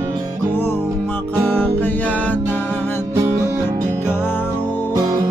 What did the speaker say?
Ko makakayanan pagkat ikaw.